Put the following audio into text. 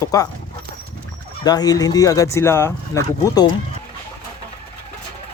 Tuka. Dahil hindi agad sila nagugutom.